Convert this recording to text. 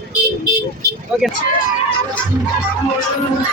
Okay.